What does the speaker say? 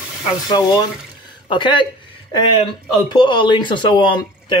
and so on. Okay, I'll put all links and so on down.